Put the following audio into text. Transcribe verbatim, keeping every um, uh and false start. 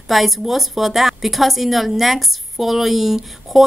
But it's worse for them because in the next following quarter.